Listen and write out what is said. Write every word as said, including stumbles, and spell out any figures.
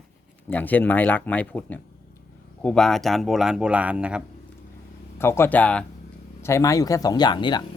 อย่างเช่นไม้รักไม้พุทธเนี่ย ครูบาอาจารย์โบราณโบราณนะครับ เขาก็จะ ใช้ไม้อยู่แค่สองอย่างนี้แหละ